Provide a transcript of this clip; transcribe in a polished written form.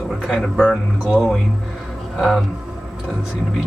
We're kind of burning, glowing. Doesn't seem to be